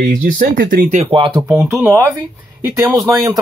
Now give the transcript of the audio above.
De 134,9 e temos na entrada.